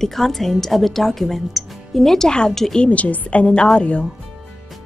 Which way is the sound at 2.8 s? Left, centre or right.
Left.